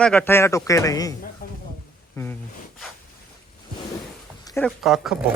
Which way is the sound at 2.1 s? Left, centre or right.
Centre.